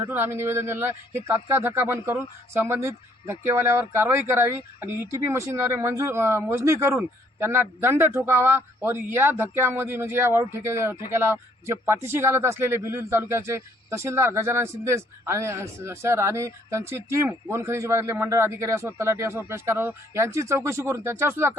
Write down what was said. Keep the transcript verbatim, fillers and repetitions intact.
भेटून आम्ही निवेदन दिलेलं आहे. हे तात्काळ धक्का बंद करून संबंधित धक्केवाल्यावर कारवाई करावी आणि E T P मशीनद्वारे मंजूर अ, मोजणी करून त्यांना दंड ठोकावा. और या धक्क्यामध्ये म्हणजे या वाळू ठेके ठेक्याला जे पाठीशी घालत असलेले बिलोली तालुक्याचे तहसीलदार गजानन शिंदे आणि स- सर आणि त्यांची टीम, गौण खनिज विभागातले मंडळ अधिकारी असो, तलाठी असो, पेशकार असो, यांची चौकशी करून त्यांच्यावरसुद्धा.